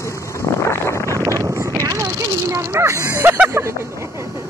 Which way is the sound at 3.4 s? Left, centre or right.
Right.